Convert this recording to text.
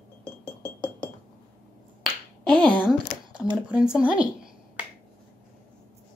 And I'm going to put in some honey.